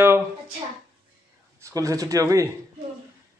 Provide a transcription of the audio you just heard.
अच्छा। स्कूल से छुट्टी हो गई?